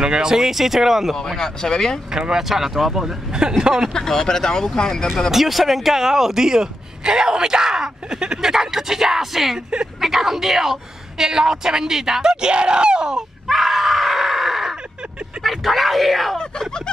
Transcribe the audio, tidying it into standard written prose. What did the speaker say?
Sí, estoy grabando. Venga, ¿se ve bien? Creo que voy a echar la toda polla. No, no. No, espérate, vamos a buscar gente antes de... Tío, se me han cagado, tío. ¡Que voy a vomitar! ¡De tanto chillar así! ¡Me cago en Dios! ¡Y en la hostia bendita! ¡Te quiero! ¡Ah! ¡El colegio!